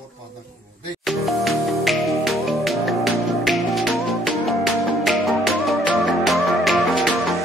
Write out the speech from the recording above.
Prarthana kuribo de.